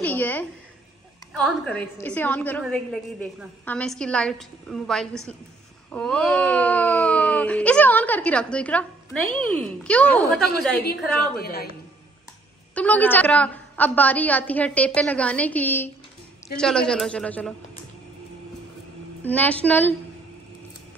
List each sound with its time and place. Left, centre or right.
0.0 s a sound: centre
1.3 s speech: centre
11.3 s a woman's voice: left
12.7 s speech: centre
19.2 s speech: centre